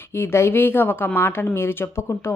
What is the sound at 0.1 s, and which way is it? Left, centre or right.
A woman's voice, left.